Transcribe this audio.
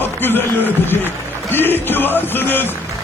Çok güzel yönetecek. İyi ki varsınız.